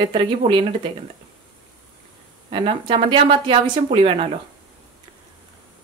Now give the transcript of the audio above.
ഇത്രയ്ക്ക് പുളിയാണ് എടുത്തേക്കുന്നത്. കാരണം ചമ്മന്തി ആകുമ്പോൾ അത്യാവശ്യം പുളി വേണമല്ലോ.